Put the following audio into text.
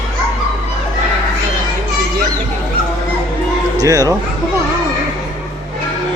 ઝેર હો.